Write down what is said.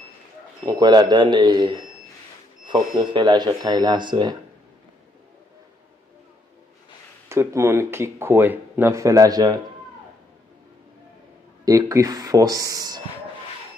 Mwen kwè ladann e fòk nou fè lajan kay la aswè a. Tout moun ki kwè nan fè lajan ekri fòs.